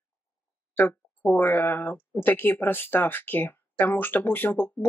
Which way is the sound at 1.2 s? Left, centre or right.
Centre.